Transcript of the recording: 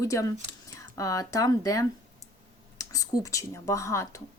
Людям там, де скупчення багато.